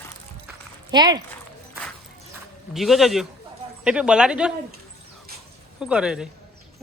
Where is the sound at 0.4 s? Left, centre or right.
Centre.